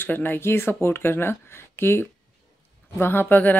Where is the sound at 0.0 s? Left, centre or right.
Left.